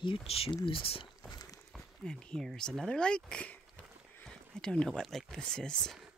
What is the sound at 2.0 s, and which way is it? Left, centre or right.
Speech, centre.